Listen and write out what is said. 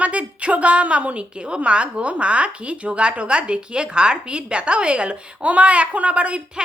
আমাদের যোগা মামুনিকে। ও মা গো মা, কি যোগা টোগা দেখিয়ে ঘাড় পিঠ ব্যথা হয়ে গেল। ও মা, এখন আবার ওই।